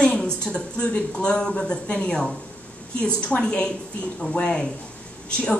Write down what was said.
Clings to the fluted globe of the finial. He is 28 feet away. She